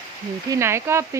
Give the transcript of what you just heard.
อยู่ที่ไหนก็